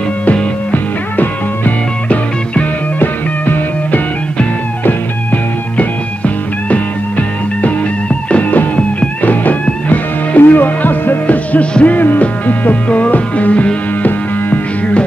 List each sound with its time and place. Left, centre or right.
0.2 s music: left
1.2 s music: left